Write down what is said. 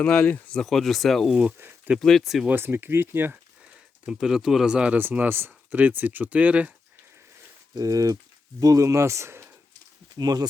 Каналі. Знаходжуся у теплиці 8 квітня. Температура зараз у нас 34. Були у нас, можна